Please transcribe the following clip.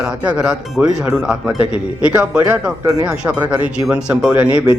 राहत्या घरात गोळी झाडून आत्महत्या केली. एका बड्या डॉक्टरने अशा प्रकारे जीवन संपवल्याने.